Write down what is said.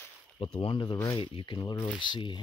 But the one to the right, you can literally see.